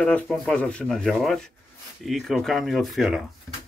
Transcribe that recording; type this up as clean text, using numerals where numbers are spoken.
Teraz pompa zaczyna działać i krokami otwiera.